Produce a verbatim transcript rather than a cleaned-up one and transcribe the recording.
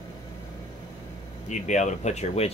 You'd be able to put your widget.